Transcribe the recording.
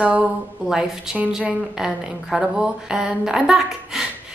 So life-changing and incredible, and I'm back.